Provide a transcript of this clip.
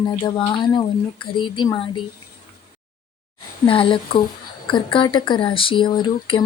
ಬಣ್ಣದ ವಾಹನವನ್ನು ಖರೀದಿ ಮಾಡಿ. 4. ಕರ್ಕಾಟಕ ರಾಶಿಯವರು.